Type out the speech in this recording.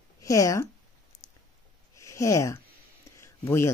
Hair, hair. Бо.